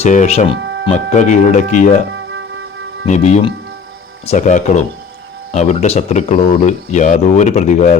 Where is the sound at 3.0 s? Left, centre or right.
Left.